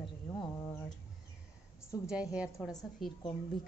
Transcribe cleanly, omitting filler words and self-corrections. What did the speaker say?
कर रही हूँ और सूख जाए हेयर थोड़ा सा, फिर कॉम्ब भी।